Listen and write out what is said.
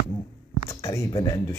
تقريبا عنده.